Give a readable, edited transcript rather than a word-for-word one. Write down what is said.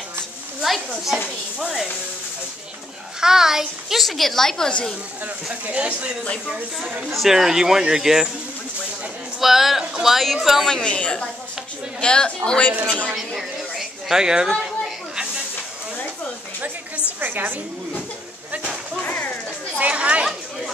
Lipozene. What? Hi. You should get Lipozene. Okay, Ashley, this is yours. Sarah, you want your gift? What? Why are you filming me? Get away from me. Hi, Gabby. Look at Christopher, Gabby. Look. Say hi.